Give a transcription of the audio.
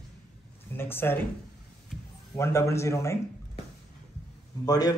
Next saree 1009. Body of